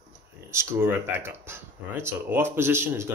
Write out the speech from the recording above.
And screw it right back up. All right, so the off position is going